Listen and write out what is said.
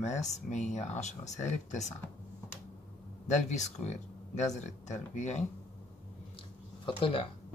Mass 110 سالب 9، ده ال V square جذر التربيعي، فطلع.